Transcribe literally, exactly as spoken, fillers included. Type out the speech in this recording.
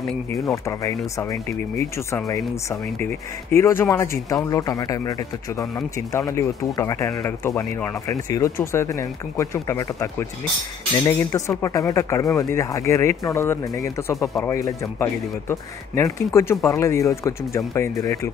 ನೀವು ನೋಡ್ತಾರೆ wine seven T V, మీరు చూస్తాం wine seven TV. ఈరోజు మన చింతామణిలో టమాటా ఏం రేట్ అయితే చూద్దాం. చింతామణిలో ಇವತ್ತು ಟೊಮೆಟೊ ಏನು ರೇಟ್ ಆಗುತ್ತೋ ಬನ್ನಿ ನೋಡೋಣ ಫ್ರೆಂಡ್ಸ್. ఈరోజు చూస్తే అయితే నేను కొంచెం టమాటో తక్కువ వచ్చింది, నిన్నಗಿಂತ ಸ್ವಲ್ಪ ಟೊಮೆಟೊ ಕಡಿಮೆ ಬಂದಿದೆ. ಹಾಗೆ ರೇಟ್ ನೋಡೋದ್ರೆ ನಿನ್ನೆಗಿಂತ ಸ್ವಲ್ಪ ಪರವಾಗಿಲ್ಲ, ಜಂಪ್ ಆಗಿದೆ ಇವತ್ತು. ನೆನಕಿಂತ కొంచెం పర్లేదు, ఈరోజు కొంచెం జంప్ అయింది రేట్లు.